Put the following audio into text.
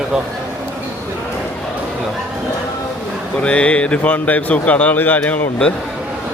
കേട്ടോ. കുറേ different types of കടകൾ കാര്യങ്ങളുണ്ട്.